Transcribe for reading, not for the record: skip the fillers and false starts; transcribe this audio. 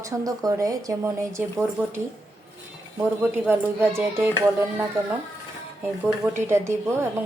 পছন্দ করে, যেমন এই যে বরবটি বা লুইবা যেটাই বলেন না কেন, এই বরবটিটা দিব। এবং